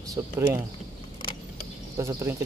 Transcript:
Spring. Kita spring ke.